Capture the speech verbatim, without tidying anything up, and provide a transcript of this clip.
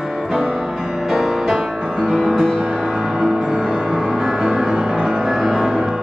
(no speech)